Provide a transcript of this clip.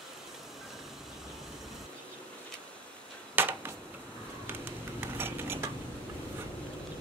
(no speech)